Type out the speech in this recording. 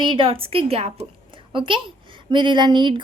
3 డాట్స్కి gap. Okay, మీరు ఇలా నీట్గా.